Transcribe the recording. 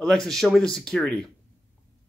Alexa, show me the security.